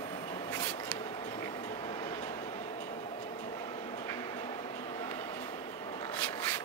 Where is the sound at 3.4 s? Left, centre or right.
Centre.